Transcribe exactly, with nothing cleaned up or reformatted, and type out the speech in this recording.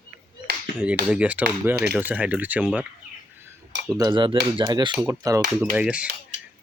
এই যে এটাতে গ্যাসটা উঠবে, আর এটা হচ্ছে হাইড্রোলিক চেম্বার। তো যাদের জায়গা সংকট তারাও কিন্তু বায়োগ্যাস।